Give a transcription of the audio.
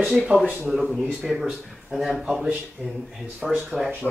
Initially published in the local newspapers and then published in his first collection.